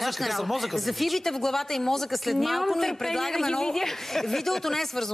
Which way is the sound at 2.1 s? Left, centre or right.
Centre.